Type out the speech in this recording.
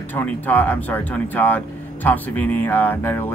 Tony Todd, Tom Savini, Night of the